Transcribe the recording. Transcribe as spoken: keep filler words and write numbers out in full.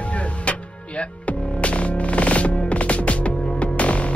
Yeah.